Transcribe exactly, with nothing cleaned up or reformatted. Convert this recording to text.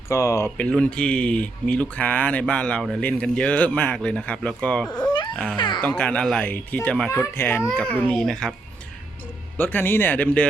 ก็เป็นรุ่นที่มีลูกค้าในบ้านเราเนี่ยเล่นกันเยอะมากเลยนะครับ แล้วก็อ่าต้องการอะไหล่ที่จะมาทดแทนกับรุ่นนี้นะครับ รถคันนี้เนี่ยเดิมๆ